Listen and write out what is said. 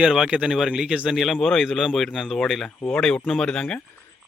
வாக்கிய தண்ணி பாருங்க, லீக்கேஜ் தண்ணி எல்லாம் போகிறோம், இதில் தான் போயிட்டுங்க. அந்த ஓடையில் ஓடை ஒட்டின மாதிரி தாங்க.